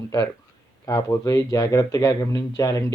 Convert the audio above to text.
ఉంటారు. కాకపోతే జాగ్రత్తగా గమనించాలండి.